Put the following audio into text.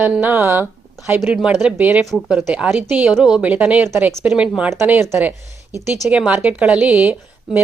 Hybrid ಮಾಡಿದ್ರೆ ಬೇರೆ fruit ಬರುತ್ತೆ. ಆ ರೀತಿ ಅವರು ಬೆಳಿತಾನೆ ಇರ್ತಾರೆ, ಎಕ್ಸ್ಪೆರಿಮೆಂಟ್ ಮಾಡ್ತಾನೆ ಇರ್ತಾರೆ. ಇತ್ತೀಚೆಗೆ ಮಾರ್ಕೆಟ್ಗಳಲ್ಲಿ.